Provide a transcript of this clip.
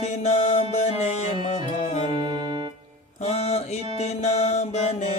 इतना बने महान, हाँ इतना बने।